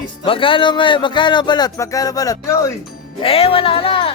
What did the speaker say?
Magkano nga, magkano balot? Magkano balot? Oy. Eh, wala na.